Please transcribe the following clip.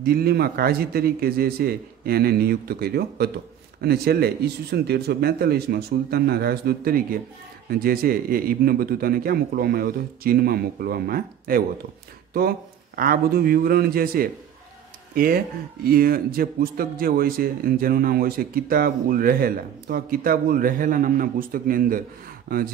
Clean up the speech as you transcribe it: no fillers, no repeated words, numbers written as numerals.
દિલ્હીમાં કાઝી તરીકે જે છે એને નિયુક્ત કર્યો હતો. અને છેલ્લે ઈસવીસન 1342માં સુલતાનના રાજદૂત તરીકે જે છે એ ઇબ્ન બતુતાને ક્યાં મોકલવામાં આવ્યો હતો? ચીનમાં મોકલવામાં આવ્યો હતો. તો આ બધું વિવરણ જે છે એ જે પુસ્તક જે હોય છે જેનું નામ હોય છે કિતાબ ઉલ રહેલા. તો આ કિતાબ ઉલ રહેલા નામના પુસ્તકની અંદર.